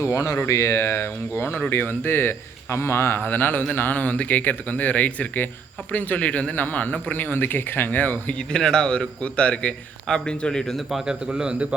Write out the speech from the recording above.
உங்கள் ஓனருடைய வந்து அம்மா, அதனால் வந்து நானும் வந்து கேட்கறதுக்கு வந்து ரைட்ஸ் இருக்குது அப்படின்னு சொல்லிட்டு வந்து நம்ம அன்னபூர்ணியும் வந்து கேட்குறாங்க. இது என்னடா ஒரு கூத்தாக இருக்குது அப்படின்னு சொல்லிட்டு வந்து பார்க்கறதுக்குள்ளே வந்து.